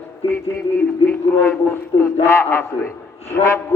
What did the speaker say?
পৃথিবীর বিক্রয় বস্তু যা আছে সব।